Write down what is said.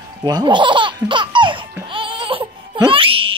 Wow. Huh?